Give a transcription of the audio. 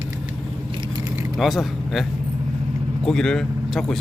나와서, 예, 고기를 잡고 있습니다.